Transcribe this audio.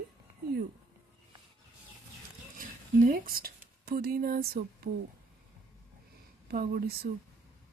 You. Next, ಪುದೀನ ಸೊಪ್ಪು, ಪಗುಡಿಸು.